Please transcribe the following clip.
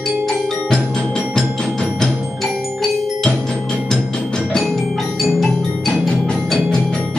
(no speech)